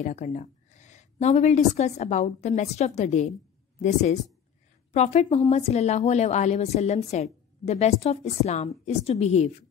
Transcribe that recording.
करना। Now we will discuss about the message of the day. This is Prophet Muhammad sallallahu alaihi wasallam said, "The best of Islam is to behave.